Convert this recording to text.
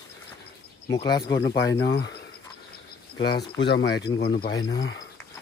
म क्लास गर्नु पाएन, क्लास पूजामा एटेन्ड गर्नु पाएन।